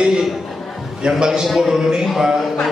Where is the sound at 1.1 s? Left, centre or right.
Centre.